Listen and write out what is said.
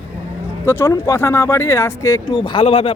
তো চলুন কথা না বাড়িয়ে আজকে একটু ভালোভাবে।